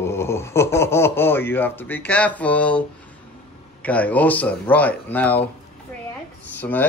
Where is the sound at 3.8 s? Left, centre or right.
Centre.